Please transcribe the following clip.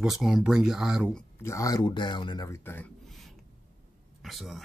What's going to bring your idle down and everything. So.